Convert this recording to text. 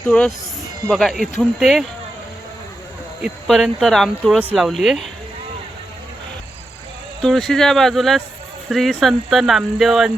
तुळस बघा, इथून ते इथपर्यंत रामतुळस लावली आहे. तुळशीच्या बाजूला श्री संत नामदेवांची.